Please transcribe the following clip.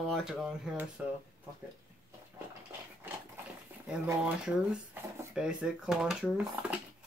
I like it on here, so fuck it. And launchers, basic launchers.